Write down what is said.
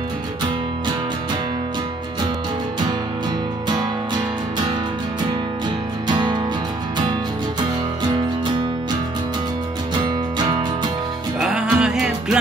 I have